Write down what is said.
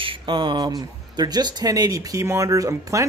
They're just 1080p monitors. I'm planning